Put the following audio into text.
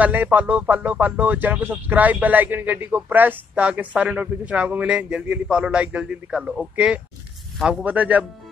कर लें, follow follow follow, channel को subscribe, bell icon घंटी को प्रेस, ताकि सारे नोटिफिकेशन आपको मिले। जल्दी जल्दी फॉलो लाइक जल्दी जल्दी कर लो। ओके, आपको पता है जब।